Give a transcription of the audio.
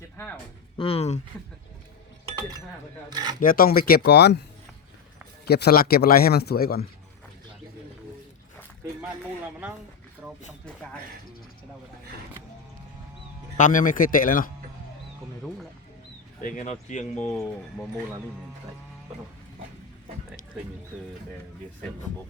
75 75 ราคา เดี๋ยวต้องไปเก็บก่อน เก็บสลักเก็บอะไรให้มันสวยก่อน คือมันมูลละมันนั่ง เราต้องធ្វើការទៅដល់ ปั๊มยังไม่เคยเตะเลยเนาะ ก็ไม่รู้แหละ แต่ไงเราเจียงโมโมลานี่แต่ปะเนาะแต่เคยมีคือแต่เวียเซตระบบ